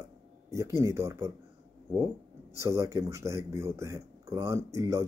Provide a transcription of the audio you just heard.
यकीनी तौर पर वो सज़ा के मुस्तहिक भी होते हैं। कुरान।